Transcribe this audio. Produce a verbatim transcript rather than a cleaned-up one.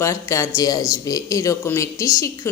কাজে আসবে এরকম একটি শিক্ষণ।